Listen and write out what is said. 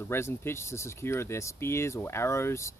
The resin pitch to secure their spears or arrows.